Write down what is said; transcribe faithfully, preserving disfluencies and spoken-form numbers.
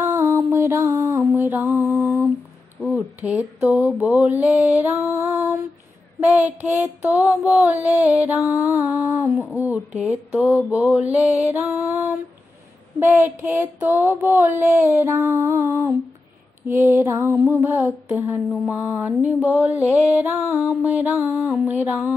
राम राम राम। उठे तो बोले राम, बैठे तो बोले राम, उठे तो बोले राम, बैठे तो बोले राम। ये राम भक्त हनुमान बोले राम राम राम।